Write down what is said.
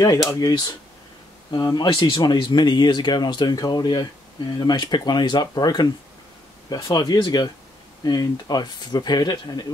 That I've used. I used to use one of these many years ago when I was doing cardio, and I managed to pick one of these up broken about 5 years ago, and I've repaired it and it